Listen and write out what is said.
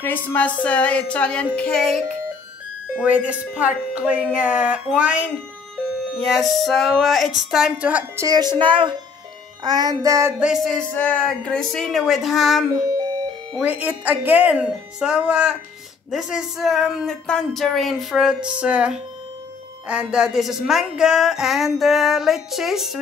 Christmas Italian cake with sparkling wine. Yes, so it's time to have cheers now. And this is grissini with ham. We eat again. So this is tangerine fruits, and this is mango and lychees.